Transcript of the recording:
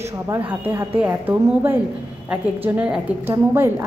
সবার হাতে হাতে এত মোবাইল, এক একজনের এক একটা মোবাইল।